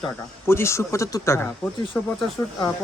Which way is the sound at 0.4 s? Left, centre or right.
Centre.